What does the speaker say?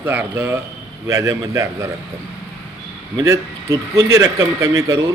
अर्ध व्याजामधल्या अर्धा रक्कम, म्हणजे तुटपुंजी रक्कम कमी करून.